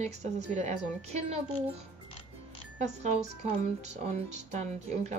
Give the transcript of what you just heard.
Das ist wieder eher so ein Kinderbuch, was rauskommt. Und dann die unglaubliche.